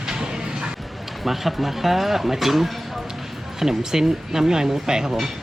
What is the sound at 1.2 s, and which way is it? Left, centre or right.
Speech, centre.